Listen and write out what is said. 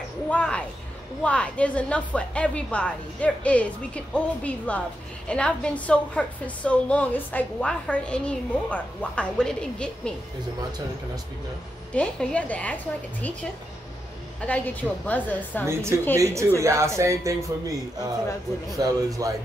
Why? Why? There's enough for everybody. There is. We can all be loved. And I've been so hurt for so long. It's like, why hurt anymore? Why? What did it get me? Is it my turn? Can I speak now? Damn, you have to ask me like a teacher. I gotta get you a buzzer or something. Me too. Me too, y'all. Same thing for me. With the fellas, like.